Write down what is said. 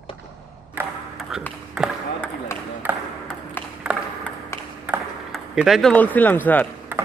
এটাই তো বলছিলাম স্যার।